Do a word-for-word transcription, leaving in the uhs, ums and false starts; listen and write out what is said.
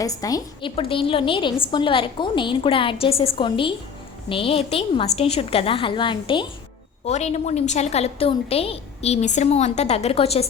వచ్చేస్తాయి. ఇప్పుడు దీనిలోనే రెండు స్పూన్ల వరకు నెయ్యిని కూడా యాడ్ చేసేసుకోండి. నెయ్యి అయితే must and should కదా హల్వా అంటే. ఓ రెండు మూడు నిమిషాలు కలుపుతూ ఉంటే ఈ మిశ్రమం అంతా దగ్గరకు వచ్చేస్తుంది.